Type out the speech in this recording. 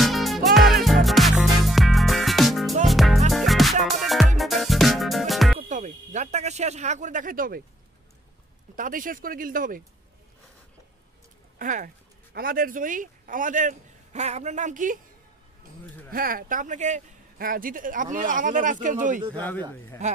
তো আজকের মধ্যে আমাদের জয়ী মুখে শেষ করতে হবে, যার টাকা শেষ হা করে দেখাইতে হবে, তাদের শেষ করে গিলতে হবে। হ্যাঁ, আমাদের জয়ী আমাদের, হ্যাঁ আপনার নাম কি? হ্যাঁ, তা আপনাকে, হ্যাঁ জিতে আপনি আমাদের আজকের জয়ী। হ্যাঁ।